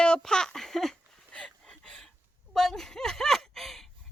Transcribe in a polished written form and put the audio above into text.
อพระ เบิ่ง